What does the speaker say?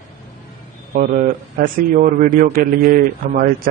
और ऐसी और वीडियो के लिए हमारे।